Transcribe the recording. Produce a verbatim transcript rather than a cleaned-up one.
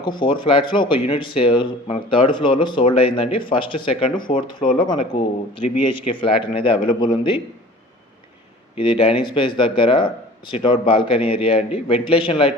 Four ఫ్లాట్స్లో ఒక unit మనకు third ఫ్లోర్లో సోల్డ్ అయిందండి. First, second, fourth ఫ్లోర్లో మనకు three BHK flat అనేది అవైలబుల్ ఉంది. ఇది డైనింగ్ స్పేస్ దగ్గర sit-out balcony area అండి. Ventilation light.